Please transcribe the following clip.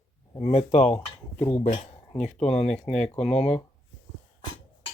Метал, труби, ніхто на них не економив.